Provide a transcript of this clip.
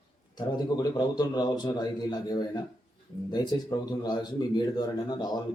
తర్వాత ఇంకొకటి, ప్రభుత్వం రావాల్సిన రాయితీలు నాకు ఏవైనా దయచేసి ప్రభుత్వం రావాల్సిన మీ మీడియా ద్వారానైనా రావాలని.